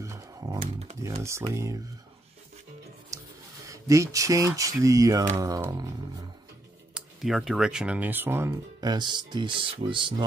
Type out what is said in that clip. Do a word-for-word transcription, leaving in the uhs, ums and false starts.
On the other sleeve. They changed the um, the art direction on this one, as this was not.